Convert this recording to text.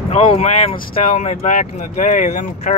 Old man was telling me back in the day, them